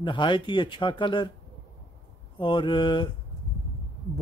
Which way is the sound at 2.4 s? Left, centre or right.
Centre.